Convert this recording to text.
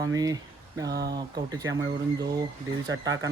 आम्ही कवठेच्या यामाईवरून जो देवीचा टाक.